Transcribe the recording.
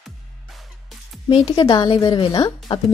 මේ ටික දාලා ඉවර වෙලා අපි.